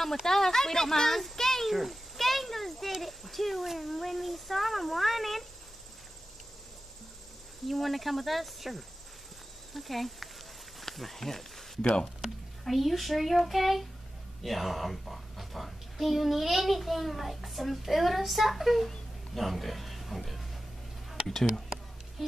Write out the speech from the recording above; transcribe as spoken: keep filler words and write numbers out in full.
Come with us. We don't I bet mind. Those gang, Sure. gangos did it too, and when we saw them running. You want to come with us? Sure. Okay. My head. Go. Are you sure you're okay? Yeah, I'm fine. I'm fine. Do you need anything, like some food or something? No, I'm good. I'm good. You too.